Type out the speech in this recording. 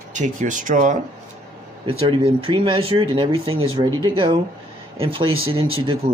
Take your straw that's already been pre-measured and everything is ready to go, and place it into the glue.